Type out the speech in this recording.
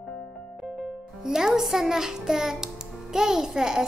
لو سمحت، كيف؟